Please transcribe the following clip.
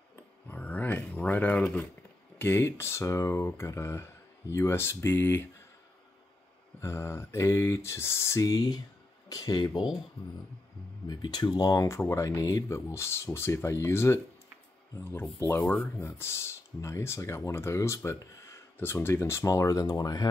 All right, right out of the gate, so got a USB A to C cable. Maybe too long for what I need, but we'll see if I use it. A little blower, that's nice. I got one of those, but this one's even smaller than the one I have.